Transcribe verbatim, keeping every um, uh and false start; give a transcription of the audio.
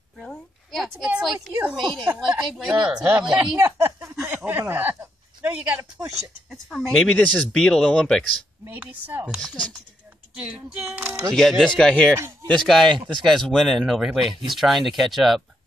Really? What's the Yeah, it's like matter with you? for mating. Like they bring it to the Sure, have one. lady. Open up. No, you got to push it. It's for mating. Maybe this is Beetle Olympics. Maybe so. Do, do, You got this guy here. This guy, this guy's winning over here. Wait, he's trying to catch up.